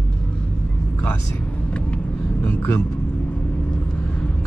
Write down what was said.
Case în câmp.